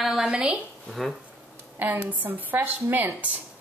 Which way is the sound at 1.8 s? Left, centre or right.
Right.